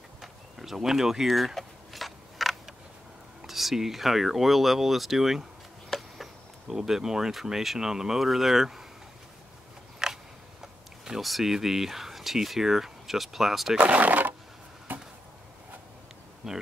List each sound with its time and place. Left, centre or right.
0.2 s a sound: centre
3.4 s speech: centre
5.9 s a sound: centre
6.7 s speech: centre
10.0 s biting: centre
11.1 s speech: centre
13.8 s a sound: right
14.9 s chop: right
16.4 s speech: centre